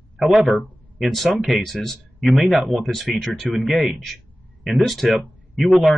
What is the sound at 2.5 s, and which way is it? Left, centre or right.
Speech, right.